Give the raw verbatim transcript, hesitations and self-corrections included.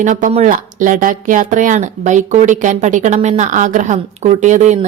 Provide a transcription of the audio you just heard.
ൊപ്പമുള്ള ലഡാക്ക് യാത്രയാണ് ബൈക്ക് ഓടിക്കാൻ പഠിക്കണമെന്ന ആഗ്രഹം കൂട്ടിയത് എന്ന്.